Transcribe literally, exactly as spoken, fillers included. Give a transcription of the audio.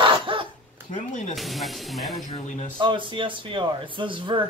Cleanliness is next to managerliness. Oh, it's the S V R. It's the S V R.